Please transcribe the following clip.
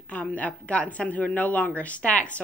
I've gotten some who are no longer stacked, so